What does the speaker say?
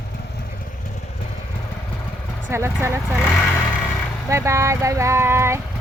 चला चला चला, bye bye bye bye.